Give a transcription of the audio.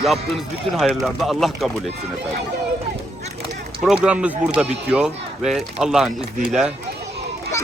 Yaptığınız bütün hayırlarda Allah kabul etsin efendim. Programımız burada bitiyor ve Allah'ın izniyle.